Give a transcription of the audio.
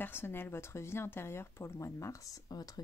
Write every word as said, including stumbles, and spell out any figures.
Personnelle, votre vie intérieure pour le mois de mars, votre